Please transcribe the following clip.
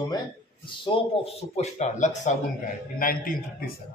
में soap of superstar lux साबुन का है 1937।